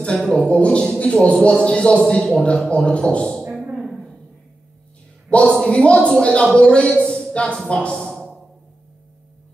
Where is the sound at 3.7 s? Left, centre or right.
Centre.